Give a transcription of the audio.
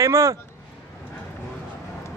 Time.